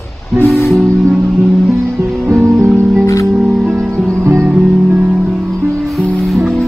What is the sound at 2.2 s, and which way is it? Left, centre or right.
Music, right.